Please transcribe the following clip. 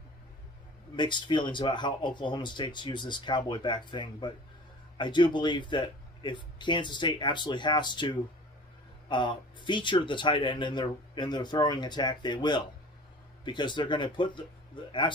Mixed feelings about how Oklahoma State's used this cowboy back thing, but I do believe that if Kansas State absolutely has to feature the tight end in their throwing attack, they will, because they're going to put the